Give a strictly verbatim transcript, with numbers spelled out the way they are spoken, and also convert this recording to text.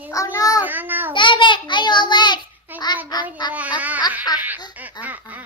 Oh no! David, are you awake?